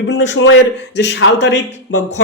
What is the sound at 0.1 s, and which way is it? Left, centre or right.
Speech, left.